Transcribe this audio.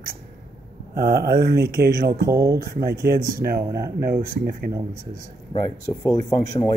Other than the occasional cold for my kids, no significant illnesses. Right, so fully functional.